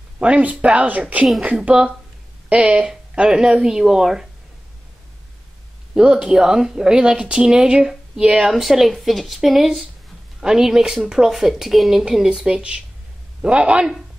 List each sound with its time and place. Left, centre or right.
0.2 s speech: centre
5.9 s speech: centre